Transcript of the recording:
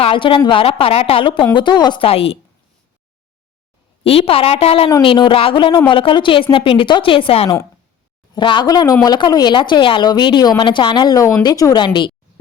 కాల్చడం ద్వారా పరాటాలు పొంగుతూ వస్తాయి. ఈ పరాటాలను నేను రాగులను మొలకలు చేసిన పిండితో చేశాను. రాగులను మొలకలు ఎలా చేయాలో వీడియో మన ఛానల్లో ఉంది, చూడండి.